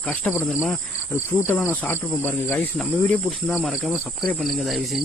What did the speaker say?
கஷ்டப்படும் தெரியுமா? அது ஃப்ரூட்டெல்லாம் நான் சாப்பிட்ருப்பேன் பாருங்க கைஸ். நம்ம வீடியோ பிடிச்சிருந்தா மறக்காம சப்ஸ்கிரைப் பண்ணுங்க தயவு செஞ்சு.